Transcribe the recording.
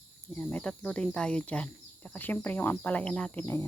Yan, may tatlo din tayo dyan. Tsaka syempre yung ampalaya natin, ayan.